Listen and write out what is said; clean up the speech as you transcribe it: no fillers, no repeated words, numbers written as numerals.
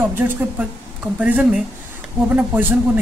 Objects के comparison में वो अपना पोजीशन को।